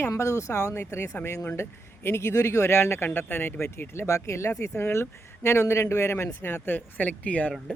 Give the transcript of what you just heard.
50 ദിവസം ആവുന്ന ഇത്രയും സമയം കൊണ്ട് എനിക്കിതുവരെയ്ക്കും ഒരാളിനെ കണ്ടെത്താനായിട്ട് പറ്റിയിട്ടില്ല. ബാക്കി എല്ലാ സീസണുകളിലും ഞാൻ 1-2 പേരെ മനസ്സിനകത്ത് സെലക്ട് ചെയ്യാറുണ്ട്.